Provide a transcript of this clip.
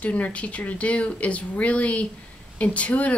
Student or teacher to do is really intuitively.